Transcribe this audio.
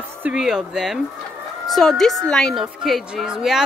Three of them. So this line of cages, we have